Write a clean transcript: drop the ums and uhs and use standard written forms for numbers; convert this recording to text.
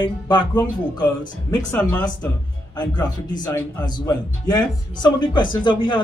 Background vocals, mix and master, and graphic design as well. Yeah, some of the questions that we had.